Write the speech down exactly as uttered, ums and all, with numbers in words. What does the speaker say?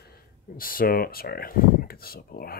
So, sorry, let me get this up a little higher.